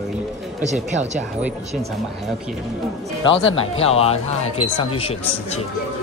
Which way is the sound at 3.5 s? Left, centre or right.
Centre.